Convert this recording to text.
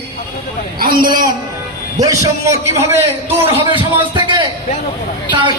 আন্দোলন, বৈষম্য কিভাবে দূর হবে সমাজ থেকে, তার।